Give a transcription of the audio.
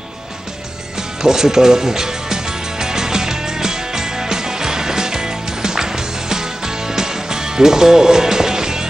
Փոխվի պարապմունք։ Դուխով։